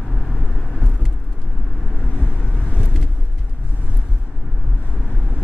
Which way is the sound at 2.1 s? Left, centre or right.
Left.